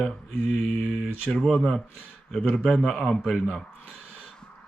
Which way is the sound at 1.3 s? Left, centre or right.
Centre.